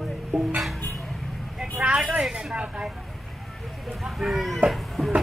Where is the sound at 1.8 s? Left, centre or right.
Centre.